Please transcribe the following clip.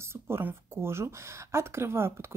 С упором в кожу открываю.